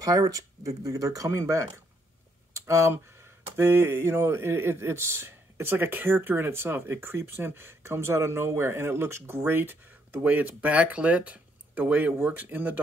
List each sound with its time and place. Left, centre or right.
0.0 s speech: right
2.5 s a sound: right
3.5 s speech: right